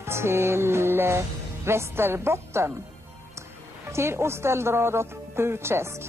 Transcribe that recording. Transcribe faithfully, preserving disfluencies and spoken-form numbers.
Till Västerbotten. Till Osteldorado Burträsk.